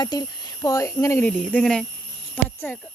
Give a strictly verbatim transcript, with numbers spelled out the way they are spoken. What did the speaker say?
കാട്ടിൽ പോ ഇങ്ങനെ ഇങ്ങനെ ഇല്ലേ, ഇതിങ്ങനെ പച്ച.